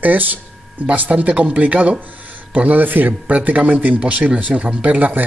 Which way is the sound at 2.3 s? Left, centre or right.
Right.